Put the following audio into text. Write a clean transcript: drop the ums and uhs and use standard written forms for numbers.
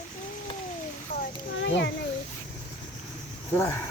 Mamaya na eh. Ito na.